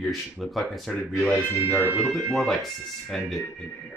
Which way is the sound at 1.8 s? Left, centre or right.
Right.